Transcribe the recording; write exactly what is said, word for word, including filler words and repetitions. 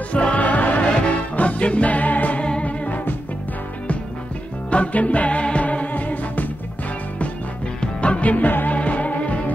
Pumpkin Man, Pumpkin Man, Pumpkin Man.